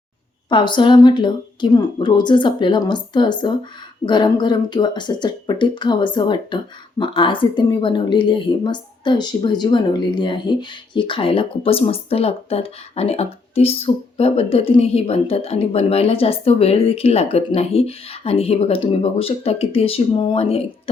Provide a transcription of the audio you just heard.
पावसाळा म्हटलं की रोजच आपल्याला मस्त असं गरम गरम किंवा असं चटपटीत खावंसं वाटतं. मग आज इथे मी बनवलेली आहे मस्त अशी भजी बनवलेली आहे. ही खायला खूपच मस्त लागतात आणि अगदी सोप्या पद्धतीने ही बनतात आणि बनवायला जास्त वेळ देखील लागत नाही. आणि हे बघा, तुम्ही बघू शकता किती अशी मऊ आणि एकदम.